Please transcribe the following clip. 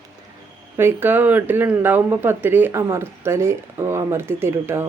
അപ്പോൾ ഇക്ക വീട്ടിലുണ്ടാവുമ്പോൾ പത്തിരി അമർത്തി തരും കേട്ടോ.